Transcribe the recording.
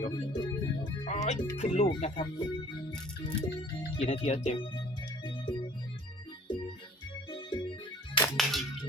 โอ้ยขึ้นลูกนะครับ กี่นาทีแล้วเจ๊